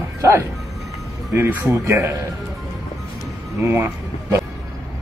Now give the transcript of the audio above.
Chai. Beautiful girl. Nwa.